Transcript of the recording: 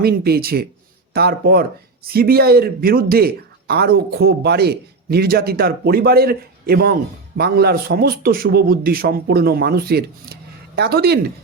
পেয়েছে। তারপর সিবিআইয়ের বিরুদ্ধে আরও ক্ষোভ বাড়ে নির্যাতিতার পরিবারের এবং বাংলার সমস্ত শুভবুদ্ধি সম্পূর্ণ মানুষের। এতদিন